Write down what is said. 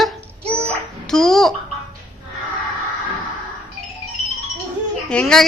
ಥೂ. ಹೆಂಗಾಗಿ.